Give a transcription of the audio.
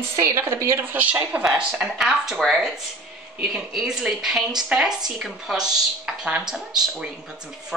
See, look at the beautiful shape of it. And afterwards, you can easily paint this. You can put a plant in it, or you can put some